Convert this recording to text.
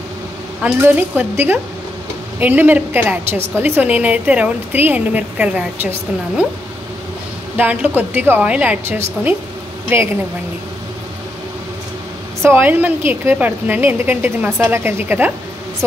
అందులోనే కొద్దిగా ఎండుమిరపకాయలు యాడ్ చేసుకోవాలి. సో నేనైతే అరౌండ్ 3 ఎండుమిరపకాయలు యాడ్ చేసుకున్నాను. దాంట్లో కొద్దిగా ఆయిల్ యాడ్ చేసుకొని వేగనివ్వండి. సో ఆయిల్ మనకి ఎక్కువే పడుతుందండి, ఎందుకంటే ఇది మసాలా కర్రీ కదా. సో